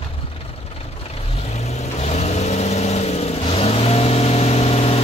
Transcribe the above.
(no speech)